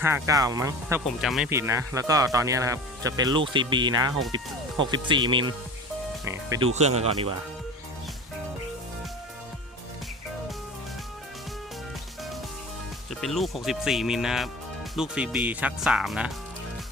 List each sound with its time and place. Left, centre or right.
0.0 s speech: centre
13.1 s speech: centre